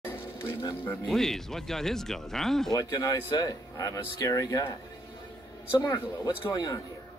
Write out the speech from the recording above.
Remember me? Please, what got his goat, huh? What can I say? I'm a scary guy. So, Margalo, what's going on here?